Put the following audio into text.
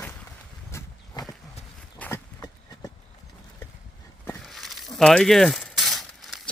아, 이게.